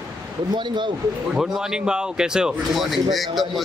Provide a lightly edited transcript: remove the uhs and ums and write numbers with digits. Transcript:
Good morning भाऊ. Good morning भाऊ, कैसे हो? गुड मॉर्निंग, एकदम.